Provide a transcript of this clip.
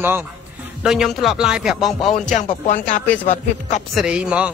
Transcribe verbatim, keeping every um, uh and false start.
ហ្មងដូចខ្ញុំធ្លាប់ live ប្រាប់បងប្អូនចឹងប្រព័ន្ធការពារសុវត្ថិភាពកប់សេរីហ្មង។